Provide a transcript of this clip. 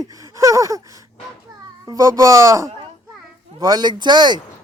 বাবা, ভয় লাগছে?